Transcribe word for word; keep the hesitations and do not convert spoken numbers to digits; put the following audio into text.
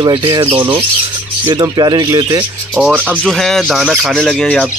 बैठे हैं दोनों, एकदम प्यारे निकले थे। और अब जो है दाना खाने लगे हैं। आप।